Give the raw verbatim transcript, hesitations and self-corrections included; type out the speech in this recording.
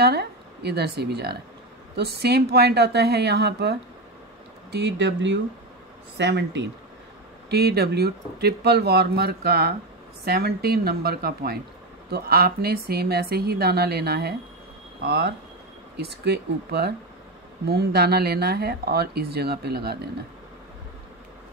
रहा है, इधर से भी जा रहा है। तो सेम पॉइंट आता है यहाँ पर T W seventeen, T W triple warmer का सेवनटीन नंबर का पॉइंट। तो आपने सेम ऐसे ही दाना लेना है और इसके ऊपर मूंग दाना लेना है और इस जगह पे लगा देना है।